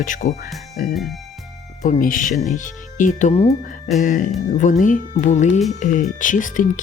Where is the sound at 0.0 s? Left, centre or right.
Left.